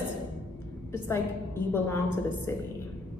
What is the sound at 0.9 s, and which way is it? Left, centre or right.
A woman's voice, centre.